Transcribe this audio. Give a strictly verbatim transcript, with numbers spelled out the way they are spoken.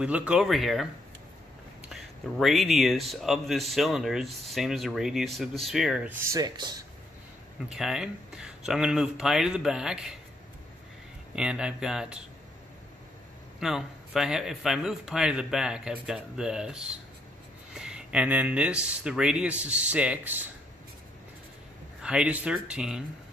We look over here, the radius of this cylinder is the same as the radius of the sphere. It's six. Okay, so I'm gonna move pi to the back, and I've got, no, if I have, if I move pi to the back, I've got this, and then this, the radius is six, height is thirteen.